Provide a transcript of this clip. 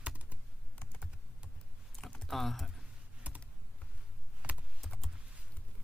大海。